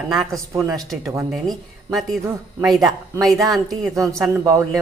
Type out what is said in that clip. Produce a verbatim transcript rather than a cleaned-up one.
ನಾಲ್ಕು ಸ್ಪೂನ್ ಅಷ್ಟು ಇಟ್ಕೊಂಡೇನಿ. ಮತ್ತು ಇದು ಮೈದಾ ಮೈದಾ ಅಂತ ಇದೊಂದು ಸಣ್ಣ ಬೌಲ್ಲೇ.